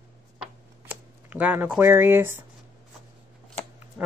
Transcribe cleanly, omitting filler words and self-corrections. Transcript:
Got an Aquarius.